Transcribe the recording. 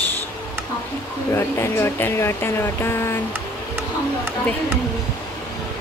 Rotten rotten rotten rotten.